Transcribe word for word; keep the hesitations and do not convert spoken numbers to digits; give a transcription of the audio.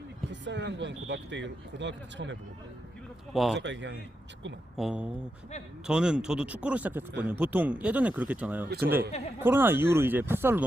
풋살한 건 고등학교 때 이후로- 고등학교 때 처음 해보고 와. 그전까지 그냥 축구만. 어, 저는 저도 축구로 시작했었거든요. 보통 예전에 그렇게 했잖아요. 그쵸. 근데 코로나 이후로 이제 풋살로.